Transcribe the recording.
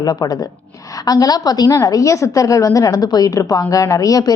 சொல்லப்படுது. அங்கெல்லாம் பார்த்தீங்கன்னா நிறைய சித்தர்கள் வந்து நடந்து போயிட்டு இருப்பாங்க. நிறைய பேர்.